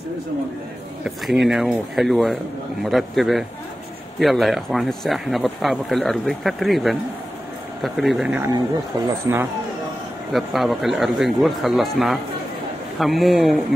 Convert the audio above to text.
ثخينة وحلوة ومرتبة. يلا يا اخوان، هسه إحنا بالطابق الأرضي تقريبا يعني نقول خلصناه للطابق الأرضي، نقول خلصناه. هم مو.